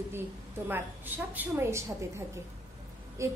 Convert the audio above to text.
তোমার সব সময় সাথে থাকে।